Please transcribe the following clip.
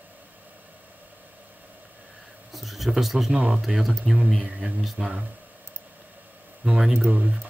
Слушай, что-то сложновато, я так не умею, я не знаю. Ну, они говорят.